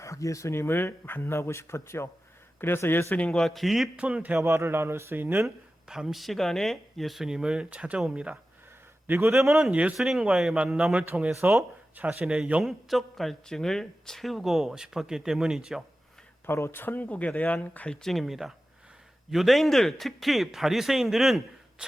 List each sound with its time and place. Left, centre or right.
0.0 s speech: left
0.5 s speech: left
3.2 s speech: left
3.4 s speech: centre
3.9 s speech: right
4.4 s speech: right
5.9 s speech: centre
9.0 s a man's voice: right
9.5 s speech: centre
11.1 s speech: centre
12.6 s speech: centre
16.5 s speech: left
17.1 s speech: left
18.0 s speech: centre